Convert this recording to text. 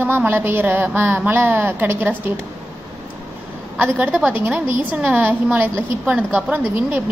மழை பெய்கிற, மழை கிடைக்கிற ஸ்டேட். அதுக்கடுத்து பார்த்தீங்கன்னா இந்த ஈஸ்டர்ன் ஹிமாலயத்தில் ஹிட் பண்ணதுக்கப்புறம் இந்த விண்டு எப்படி